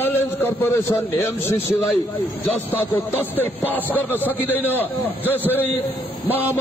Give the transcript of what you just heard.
Challenge corporation एमसीसीलाई जस्ताको तस्तै पास गर्न सकिँदैन। जसरी।